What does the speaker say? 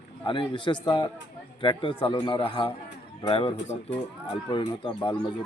आणि विशेषतः ट्रॅक्टर चालवणारा हा ड्रायव्हर होता, तो अल्पवयीन होता, बालमजूर.